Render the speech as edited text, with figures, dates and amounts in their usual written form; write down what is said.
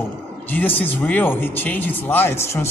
Jesus is real. He changes lives,